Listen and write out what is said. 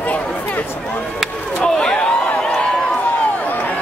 Oh yeah.